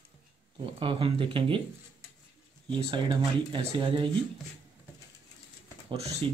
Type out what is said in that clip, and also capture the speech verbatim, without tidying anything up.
तो अब हम देखेंगे ये साइड हमारी ऐसे आ जाएगी और सीधी।